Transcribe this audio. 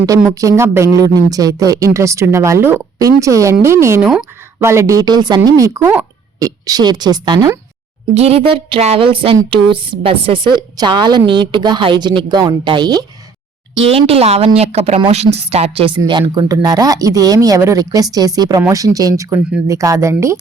అంటే ముఖ్యంగా బెంగళూరు నుంచి అయితే ఇంట్రెస్ట్ ఉన్న వాళ్ళు పిన్ చేయండి, నేను వాళ్ళ డీటెయిల్స్ అన్నీ మీకు షేర్ చేస్తాను. Giridhar travels and tours buses చాలా నీట్గా హైజీనిక్గా ఉంటాయి. ఏంటి లావణ్యక్క ప్రమోషన్స్ స్టార్ట్ చేసింది అనుకుంటున్నారా? ఇది ఏమి ఎవరు రిక్వెస్ట్ చేసి ప్రమోషన్ చేయించుకుంటుంది కాదండి.